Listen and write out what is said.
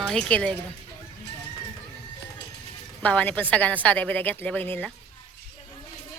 हे केलं एकदम. भावाने पण सगळ्यांना साड्या बिड्या घेतल्या बहिणीला.